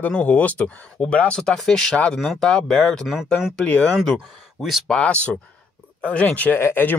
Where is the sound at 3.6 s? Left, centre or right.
Left.